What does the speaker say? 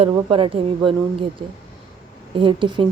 सर्व पराठे मी बनवून घेते. हे टिफिन.